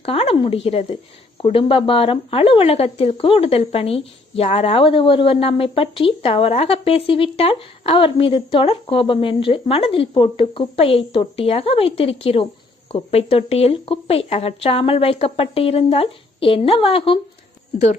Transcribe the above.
காண முடிகிறது. குடும்ப பாரம், அலுவலகத்தில் கூடுதல் பணி, யாராவது ஒருவர் நம்மை பற்றி தவறாக பேசிவிட்டால் அவர் மீது தொடர் கோபம் என்று மனதில் போட்டு குப்பையை தொட்டியாக வைத்திருக்கிறோம். குப்பை தொட்டியில் குப்பை அகற்றாமல் வைக்கப்பட்டு இருந்தால் என்னவாகும்?